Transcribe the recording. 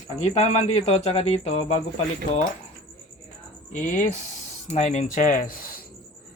Pagitan naman dito tsaka dito bago paliko is 9 inches.